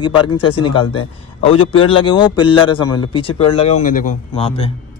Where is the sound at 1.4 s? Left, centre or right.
Centre.